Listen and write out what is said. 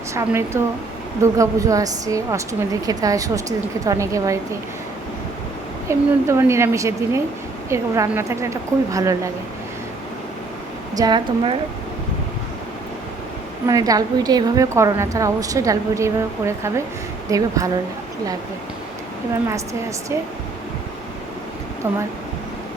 সামনে তো দুর্গা পুজো আসছে, অষ্টমীর দিন খেতে হয়, ষষ্ঠীর দিন খেতে অনেকের বাড়িতে। এমনি তোমার নিরামিষের দিনেই এরকম রান্না থাকলে একটা খুবই ভালো লাগে। যারা তোমরা মানে ডালপুরিটা এভাবে করো না, তারা অবশ্যই ডালপুরিটা এইভাবে করে খাবে, দেখবে ভালো লাগবে। এবার আমি আস্তে আস্তে তোমার।